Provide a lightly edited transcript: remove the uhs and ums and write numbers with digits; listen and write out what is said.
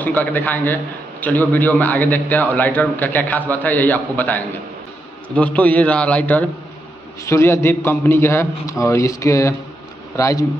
करके दिखाएंगे। चलिए वीडियो में आगे देखते हैं और लाइटर का क्या खास बात है यही आपको बताएंगे। दोस्तों ये रहा लाइटर, सूर्यदीप कंपनी के है और इसके प्राइस।